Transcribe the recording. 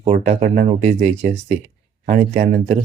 कोर्टाकडनं notice द्यायची असते आणि त्यानंतर.